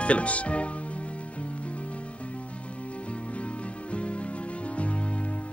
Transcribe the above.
Films.